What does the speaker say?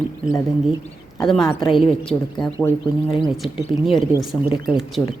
ഉള്ളതെങ്കിൽ അത് മാത്രം അതിൽ വെച്ച് കൊടുക്കുക. കോഴിക്കുഞ്ഞുങ്ങളെയും വെച്ചിട്ട് പിന്നെ ഒരു ദിവസം കൂടിയൊക്കെ വെച്ച് കൊടുക്കുക.